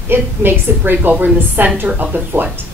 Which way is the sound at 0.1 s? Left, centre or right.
Right.